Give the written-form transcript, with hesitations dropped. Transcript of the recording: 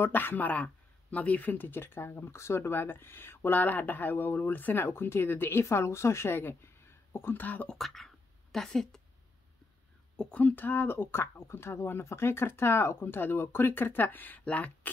Dhex maraa nadiifinta jirkaaga. Marka soo dhawaada walaalaha dhahay waa walwalsana, ukunteeda daciifaa lagu soo sheegay. Ukuntaada u kaca, that's it. Ukuntaada u kac. Ukuntaada waa nafaqey kartaa, ukuntaada waa kori kartaa, laakiin.